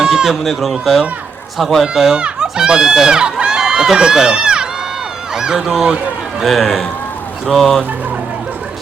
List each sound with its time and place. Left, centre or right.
0.0 s chicken: centre
0.4 s speech: centre
2.1 s speech: centre
6.4 s speech: centre